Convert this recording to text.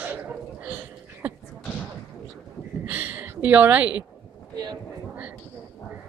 Are you alright? Yeah.